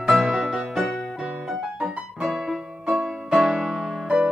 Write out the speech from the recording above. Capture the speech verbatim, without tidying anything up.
(no speech)